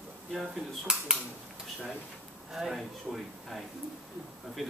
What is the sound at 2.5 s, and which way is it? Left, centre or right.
A man's voice, centre.